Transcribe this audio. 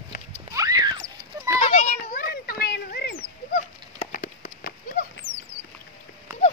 Tong aya nu eureun, tong aya nu eureun.